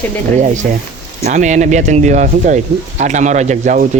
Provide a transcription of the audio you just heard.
લઈ છે. આમે એને 2-3 દિવસ શું કહેવાય, આટલા મારવા જગ જવું હતું.